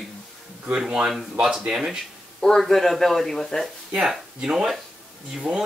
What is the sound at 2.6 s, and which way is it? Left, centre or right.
Speech, centre.